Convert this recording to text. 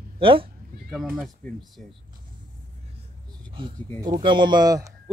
Eh? Kuchikama masperms chaizvo. Zviri kuitika izvi. Urukamwa ma.